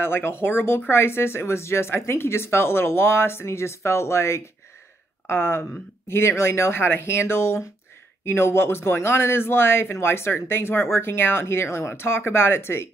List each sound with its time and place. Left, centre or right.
0.0 s speech: left